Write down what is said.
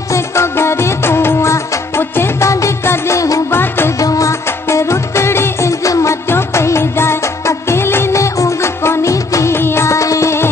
को घरे कुआ पुछे तांजे कॾहिं हूँ बाट जोआ, रुतड़ी इंज मचो पई जाए, अकेली ने ऊंघ कोनी थी आए।